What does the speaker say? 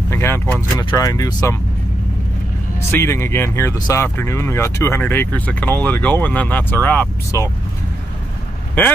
I think Antwon's gonna try and do some seeding again here this afternoon. We got 200 acres of canola to go, and then that's a wrap. So.